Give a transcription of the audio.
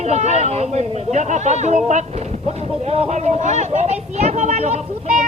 เสียค่าปรับอยู่โรงพัก เออ ก็ไปเสีย เพราะว่ารถสูแต่